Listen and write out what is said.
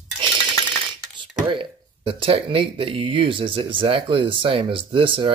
Spray it. The technique that you use is exactly the same as this.